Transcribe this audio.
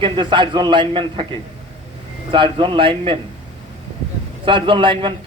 কেন্দ্রে চারজন লাইনম্যান থাকে, চারজন লাইনম্যান।